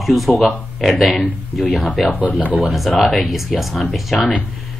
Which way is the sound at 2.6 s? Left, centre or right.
Centre.